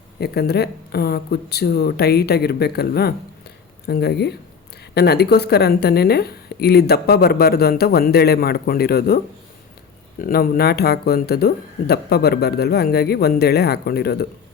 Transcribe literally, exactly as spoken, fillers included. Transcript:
ಯಾಕಂದರೆ ಕುಚ್ಚು ಟೈಟಾಗಿರಬೇಕಲ್ವ, ಹಾಗಾಗಿ ನಾನು ಅದಕ್ಕೋಸ್ಕರ ಅಂತಲೇ ಇಲ್ಲಿ ದಪ್ಪ ಬರಬಾರ್ದು ಅಂತ ಒಂದೆಳೆ ಮಾಡ್ಕೊಂಡಿರೋದು. ನಾವು ನಾಟ್ ಹಾಕುವಂಥದ್ದು ದಪ್ಪ ಬರಬಾರ್ದಲ್ವ, ಹಾಗಾಗಿ ಒಂದೆಳೆ ಹಾಕ್ಕೊಂಡಿರೋದು.